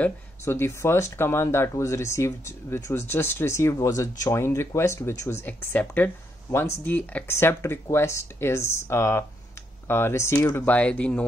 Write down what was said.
So the first command that was received, which was just received, was a join request, which was accepted. Once the accept request is received by the node